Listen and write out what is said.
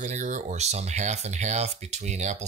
Vinegar or some half and half between apple